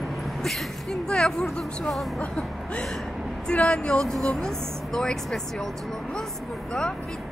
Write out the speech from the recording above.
Hinda'ya vurdum şu anda. Tren yolculuğumuz, Doğu Ekspres yolculuğumuz burada bitti.